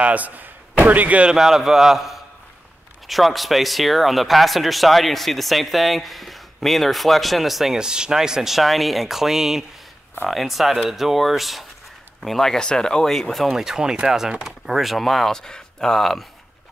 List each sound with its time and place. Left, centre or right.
0.0 s speech: right
1.3 s speech: centre
7.7 s speech: centre
13.5 s speech: centre